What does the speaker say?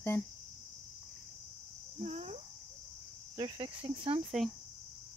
Then they're fixing something.